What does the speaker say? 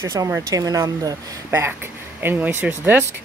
Home Entertainment on the back. Anyways, here's the disc.